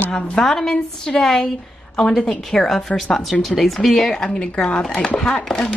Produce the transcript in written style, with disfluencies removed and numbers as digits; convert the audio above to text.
My vitamins today. I want to thank Careof for sponsoring today's video. I'm gonna grab a pack of